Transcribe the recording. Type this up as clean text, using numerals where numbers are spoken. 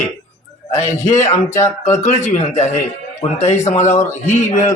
हे आमच्या कळकळीची विनंती आहे. कोणत्याही समाजावर ही वेळ.